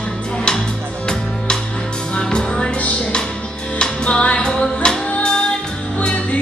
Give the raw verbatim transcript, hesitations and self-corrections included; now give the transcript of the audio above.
I wanna share my whole life with you.